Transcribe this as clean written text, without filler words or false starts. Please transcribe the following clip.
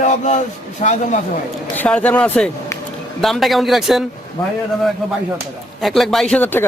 আপনার 4.5 মাস ভাই। 4.5 মণ আছে। দামটা কেমন কি রাখছেন? ভাই, এটা 1,22,000 টাকা। 1,22,000 টাকা।